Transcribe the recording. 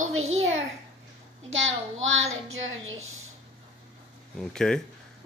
Over here, we got a lot of jerseys. Okay.